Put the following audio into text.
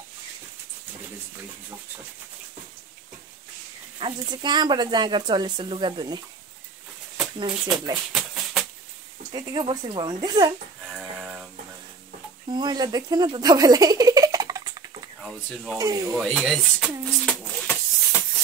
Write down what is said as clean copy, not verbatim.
भइसक्छ। आज चाहिँ कहाँबाट जाँगर चलेछ लुगा धुने मान्छेहरूलाई? त्यतिकै बसेको भए हुन्थ्यो त। मैला देख्थेन त तपाईँलाई। अब चाहिँ नुहाउने हो है गाइस।